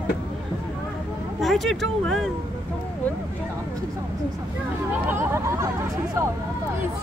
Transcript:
来句中文。中文，青少。